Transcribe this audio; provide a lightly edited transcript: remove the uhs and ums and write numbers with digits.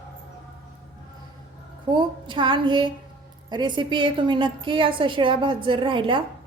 खूप छान हे रेसिपी आहे. तुम्ही नक्की असा शिळा भात जर राहिला.